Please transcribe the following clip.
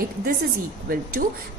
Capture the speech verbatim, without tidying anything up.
This is equal to